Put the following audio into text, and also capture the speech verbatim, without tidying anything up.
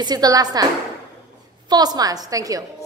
This is the last time. Four smiles. Thank you.